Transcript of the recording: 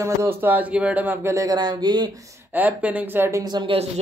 मैं दोस्तों आज की वीडियो में आपके लेकर आया हूँ कि app pinning settings हम कैसे।